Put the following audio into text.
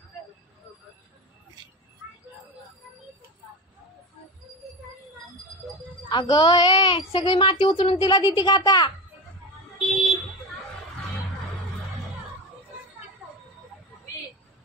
अगं ए, सगळी माती उचलून तिला देते का आता?